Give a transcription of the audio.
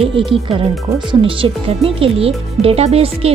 एकीकरण को सुनिश्चित करने के लिए डेटाबेस के